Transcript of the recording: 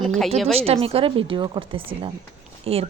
আমি একটু দুষ্টামি করে ভিডিও করতেছিলাম। এর।